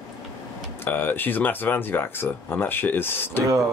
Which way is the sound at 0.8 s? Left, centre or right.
Left.